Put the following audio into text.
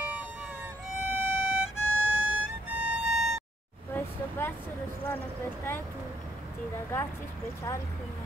Questo pezzo lo suono per te e tutti i ragazzi speciali come.